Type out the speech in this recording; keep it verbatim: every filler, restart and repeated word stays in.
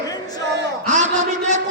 আগামীতে।